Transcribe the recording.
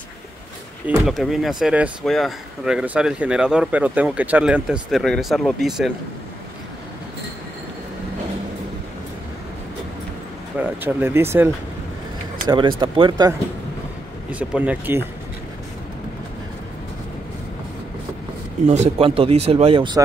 Y lo que vine a hacer es, voy a regresar el generador, pero tengo que echarle antes de regresarlo diésel. Para echarle diésel se abre esta puerta y se pone aquí. No sé cuánto diésel vaya a usar.